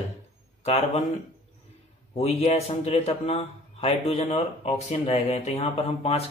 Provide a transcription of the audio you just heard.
Carbon हो ही गया है संतुलित अपना, हाइड्रोजन और ऑक्सीजन रह गए, तो यहाँ पर हम 5।